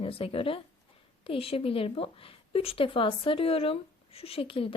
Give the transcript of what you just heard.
Göre değişebilir bu. 3 defa sarıyorum. Şu şekilde.